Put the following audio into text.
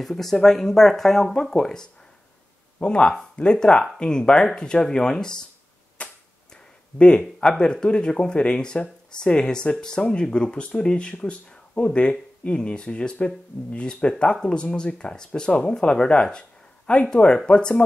Que você vai embarcar em alguma coisa. Vamos lá. Letra A, embarque de aviões. B, abertura de conferência. C, recepção de grupos turísticos. Ou D, início de espetáculos musicais. Pessoal, vamos falar a verdade? Ah, Heitor, pode ser uma